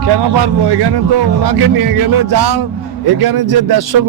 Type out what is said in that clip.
কেন পারবো? এখানে তো ওনাকে নিয়ে গেলে যা এখানে যে 150।